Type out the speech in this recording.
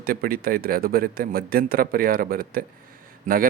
ಪಡಿತಾ ಇದ್ದರೆ ಅದು ಬರುತ್ತೆ, ಮಧ್ಯಂತರ ಪರಿಹಾರ ಬರುತ್ತೆ, ನಗರ.